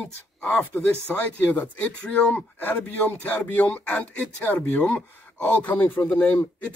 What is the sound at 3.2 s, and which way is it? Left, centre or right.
Speech, left.